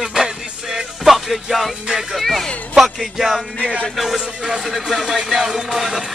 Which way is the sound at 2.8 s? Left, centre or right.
Centre.